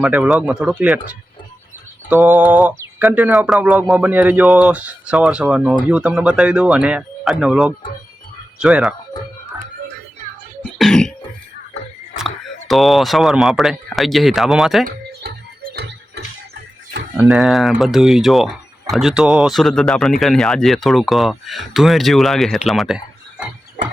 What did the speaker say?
માટે વ્લોગમાં થોડુંક લેટ છે, તો કન્ટિન્યુ આપણા વ્લોગમાં બની રહેજો. સવાર સવારનો વ્યૂ તમને બતાવી દઉં અને આજનો વ્લોગ જોઈ રાખો. તો સવારમાં આપણે આવી ગયા છીએ ધાબા માથે અને બધું જો હજુ તો સુરત દાદા આપણે નીકળે નહીં, આજે થોડુંક ધુમેર જેવું લાગે છે એટલા માટે.